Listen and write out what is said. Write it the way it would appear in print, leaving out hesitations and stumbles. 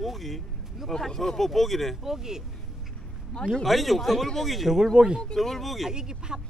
보기? 보기네. 보기. 아니죠, 더블 보기지. 더블 보기. 더블 보기. 아, 여기 파.